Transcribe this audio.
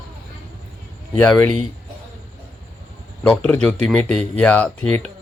यावेळी डॉक्टर ज्योती मेटे या थेट.